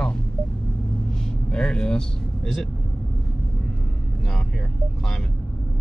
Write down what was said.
There it is. Is it? No, here, climb it.